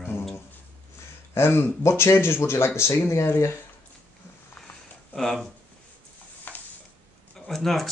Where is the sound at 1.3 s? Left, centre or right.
Left.